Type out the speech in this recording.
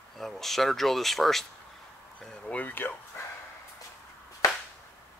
I will center drill this first, and away we go.